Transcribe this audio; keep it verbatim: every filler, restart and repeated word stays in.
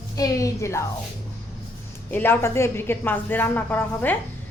এই যে লাউ, এই লাউটা দিয়ে ব্রিকেট মাছ দিয়ে রান্না করা হবে।